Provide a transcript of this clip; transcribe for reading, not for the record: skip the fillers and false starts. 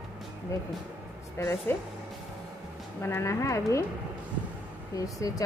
देखिए इस तरह से बनाना है। अभी फिर से।